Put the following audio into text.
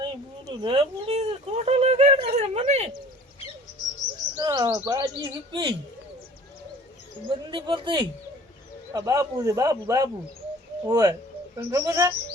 ખોટો લગાડે છે મને. હા, બાજી હિપી બંદી પડતી. આ બાપુ છે, બાપુ, બાપુ. ઓય, તને ખબર છે?